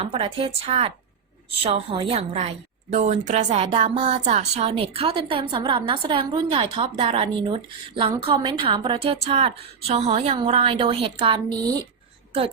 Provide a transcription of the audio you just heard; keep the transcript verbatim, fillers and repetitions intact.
ประเทศชาติ ชอหออย่างไร โดนกระแสดราม่าจากชาวเน็ตเข้าเต็มๆสำหรับนักแสดงรุ่นใหญ่ท็อปดารณีนุชหลังคอมเมนต์ถามประเทศชาติชอหออย่างไรโดยเหตุการณ์นี้ เกิด